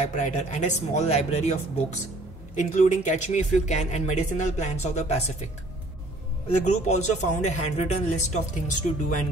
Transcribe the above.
Typewriter and a small library of books, including Catch Me If You Can and Medicinal Plants of the Pacific. The group also found a handwritten list of things to do and